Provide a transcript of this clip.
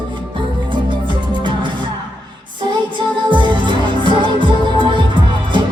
Sway to the left, sway to the right.